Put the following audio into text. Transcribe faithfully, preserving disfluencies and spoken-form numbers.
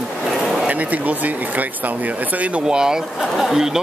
Anything goes in, it collects down here. And so in a while, you know.